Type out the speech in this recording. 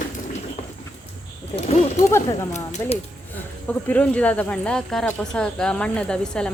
ತೂ ತೂ ಬತ್ತಗಮ್ಮ ಬಲಿ. ఒక ಪಿರೊಂಜಿ ದಾದ ಪಂಡ ಕರ ಪೊಸ ಮಣ್ಣದ ಬಿಸಲ.